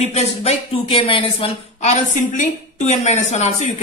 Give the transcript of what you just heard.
Replaced by 2k minus 1 or simply 2n minus 1 also you can.